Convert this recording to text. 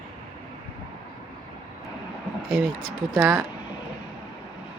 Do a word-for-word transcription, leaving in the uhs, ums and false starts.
Evet, bu da.